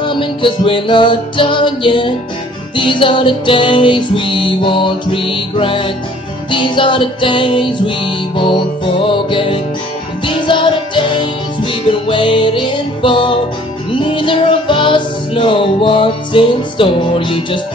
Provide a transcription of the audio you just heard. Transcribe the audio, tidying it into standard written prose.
Coming 'cause we're not done yet. These are the days we won't regret. These are the days we won't forget. These are the days we've been waiting for. Neither of us know what's in store. You just